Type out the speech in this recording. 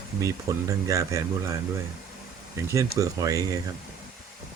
มีผลทางยาแผนโบราณด้วย อย่างเช่นเปลือกหอยไงครับ